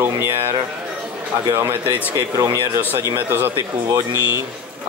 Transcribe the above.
Průměr a geometrický průměr, dosadíme to za ty původní.